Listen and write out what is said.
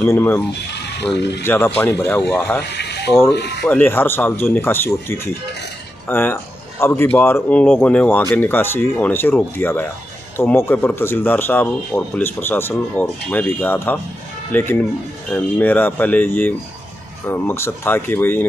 ज़मीन में ज़्यादा पानी भरा हुआ है और पहले हर साल जो निकासी होती थी, अब की बार उन लोगों ने वहाँ के निकासी होने से रोक दिया गया। तो मौके पर तहसीलदार साहब और पुलिस प्रशासन और मैं भी गया था, लेकिन मेरा पहले ये मकसद था कि भाई।